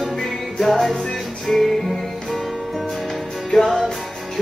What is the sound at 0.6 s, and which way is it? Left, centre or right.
Music, centre.